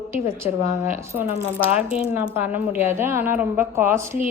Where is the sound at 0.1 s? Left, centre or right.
Centre.